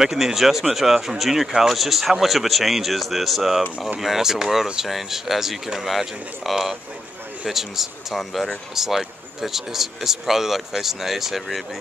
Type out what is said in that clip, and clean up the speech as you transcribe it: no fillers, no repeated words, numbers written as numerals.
Making the adjustment from junior college, just how much of a change is this? Oh man, it's a world of change, as you can imagine. Pitching's a ton better. It's like pitch. It's probably like facing the ace every AB.